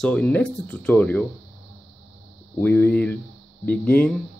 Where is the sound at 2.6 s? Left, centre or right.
Centre.